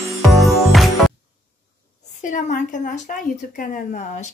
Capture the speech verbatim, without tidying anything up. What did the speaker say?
Selam arkadaşlar, YouTube kanalıma hoş